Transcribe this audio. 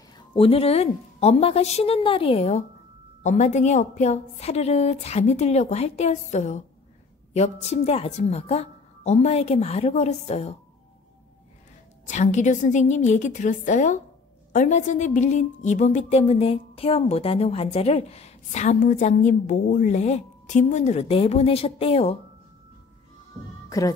오늘은 엄마가 쉬는 날이에요. 엄마 등에 업혀 사르르 잠이 들려고 할 때였어요. 옆 침대 아줌마가 엄마에게 말을 걸었어요. 장기료 선생님 얘기 들었어요? 얼마 전에 밀린 입원비 때문에 퇴원 못하는 환자를 사무장님 몰래 뒷문으로 내보내셨대요. 그러자.